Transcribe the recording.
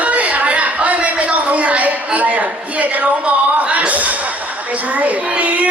อะไรอ่ะ เฮ้ยไม่ต้องสงสัย อะไรอ่ะ เฮียจะลงบ่อ ไม่ใช่ เมี